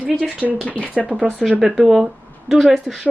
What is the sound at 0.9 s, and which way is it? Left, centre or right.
Speech, right.